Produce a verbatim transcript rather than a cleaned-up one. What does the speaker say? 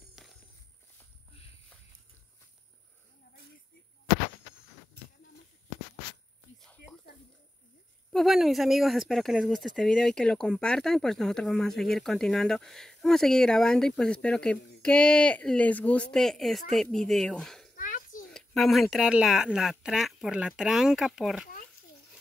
Pues bueno, mis amigos, espero que les guste este video y que lo compartan. Pues nosotros vamos a seguir continuando, vamos a seguir grabando y pues espero que, que les guste este video. Vamos a entrar la, la tra- por la tranca, por,